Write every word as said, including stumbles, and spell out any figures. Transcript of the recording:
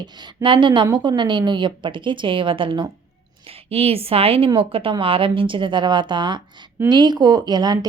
నన్ను నమ్ముకున్న నేను ఎప్పటికీ చేయవదలను. ఈ సాయిని మొక్కటం ఆరంభించిన తర్వాత నీకు ఎలాంటి